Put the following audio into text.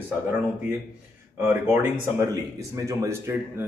साधारण होती है। रिकॉर्डिंग समरली, इसमें जो मजिस्ट्रेट